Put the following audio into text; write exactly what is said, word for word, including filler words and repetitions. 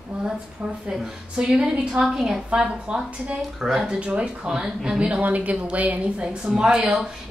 Well, that's perfect. Yeah. So you're going to be talking at five o'clock today? Correct. At the DroidCon, mm-hmm. And we don't want to give away anything. So mm-hmm. Mario